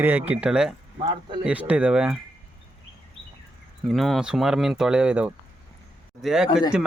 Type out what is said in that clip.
ಹಾಕಿಟ್ಟಾಳೆ. ಎಷ್ಟಿದಾವೆ? ಇನ್ನೂ ಸುಮಾರು ಮೀನು ತೊಳೆ ಇದಾವೆ. ಕತ್ತಿ.